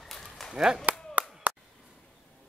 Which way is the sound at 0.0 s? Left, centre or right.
Centre.